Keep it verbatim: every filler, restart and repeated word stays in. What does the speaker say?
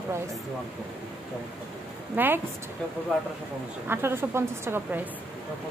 Price. Next. এটা পড়বে আঠারোশো পঞ্চাশ। আঠারোশো পঞ্চাশ টাকা প্রাইস।